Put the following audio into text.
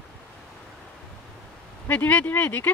Vedi, vedi, vedi, che